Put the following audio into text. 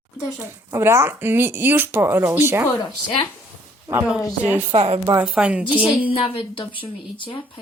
Uderzaj. Dobra, już po Rosie. I po Rosie. Mamy dzisiaj fajny team. Dzisiaj nawet dobrze mi idzie.